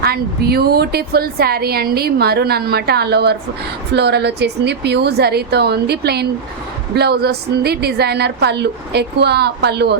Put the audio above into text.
And beautiful sari అండి, maroon అనమాట. All over floral వచ్చేసింది, ప్యూర్ జరీతో ఉంది, ప్లెయిన్ బ్లౌజ్ వస్తుంది, డిజైనర్ పళ్ళు, ఎక్కువ పళ్ళు.